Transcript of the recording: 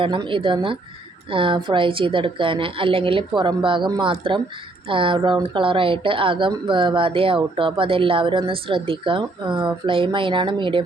വേണം ഇതൊന്ന് ഫ്രൈ ചെയ്തെടുക്കാൻ. അല്ലെങ്കിൽ പുറം ഭാഗം മാത്രം ബ്രൗൺ കളറായിട്ട് അകം വേവാതെ ആവും കേട്ടോ. അപ്പോൾ അതെല്ലാവരും ഒന്ന് ശ്രദ്ധിക്കുക. ഫ്ലെയിം അതിനാണ് മീഡിയം.